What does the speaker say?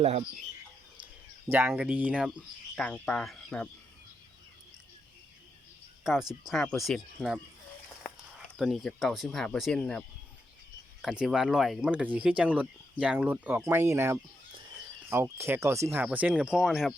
แล้วครับ ยางก็ดีนะครับกลางปลานะครับ 95%นะครับ ตัวนี้ก็95%นะครับ คันสิว่า100มันก็สิคือจังรถยางรถออกใหม่นะครับ เอาแค่95%ก็พอนะครับ